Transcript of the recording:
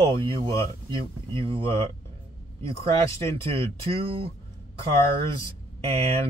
You crashed into two cars and